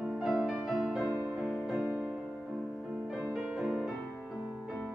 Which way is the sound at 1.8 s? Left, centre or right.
Centre.